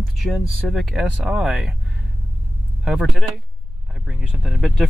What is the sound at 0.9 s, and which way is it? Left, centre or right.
Speech, centre.